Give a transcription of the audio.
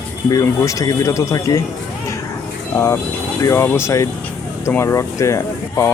ঘুষ থেকে বিরত থাকি। প্রিয় আবু সাইদ, তোমার রক্তে পাওয়া।